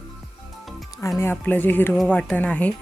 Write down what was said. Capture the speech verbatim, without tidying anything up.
आणि आपलं जे हिरवं वाटण आहे.